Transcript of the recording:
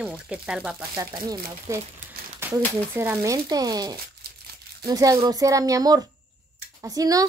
Qué tal va a pasar también, va usted. Porque sinceramente, no sea grosera, mi amor. Así no.